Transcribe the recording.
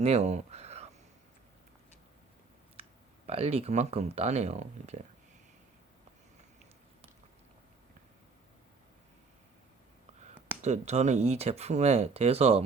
네요. 빨리 그만큼 따네요, 이게. 저는 이 제품에 대해서.